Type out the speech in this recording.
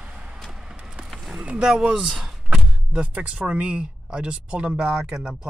That was the fix for me. I just pulled them back and then plugged.